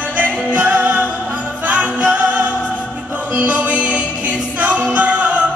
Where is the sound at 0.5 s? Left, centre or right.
Right.